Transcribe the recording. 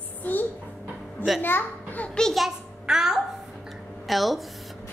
See? The biggest elf. Elf.